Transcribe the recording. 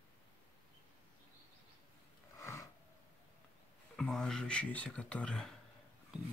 Мажущиеся, которые.